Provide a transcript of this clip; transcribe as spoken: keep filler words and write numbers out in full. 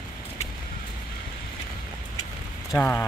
자.